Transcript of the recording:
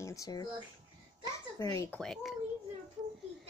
Answer very quick.